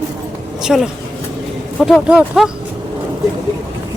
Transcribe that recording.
চলো, ওঠো ওঠো ওঠো।